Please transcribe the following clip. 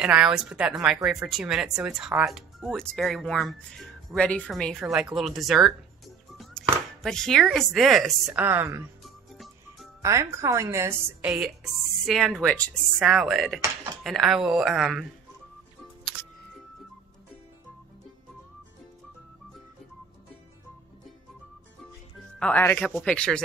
And I always put that in the microwave for 2 minutes so it's hot. Ooh, it's very warm. Ready for me for like a little dessert. But here is this. I'm calling this a sandwich salad. And I'll add a couple pictures.